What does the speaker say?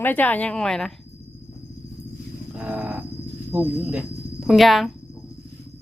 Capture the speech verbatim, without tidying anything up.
ได้เจ้ายังอ่อยนะ อ่าทุ่งเด้ ถุงยาง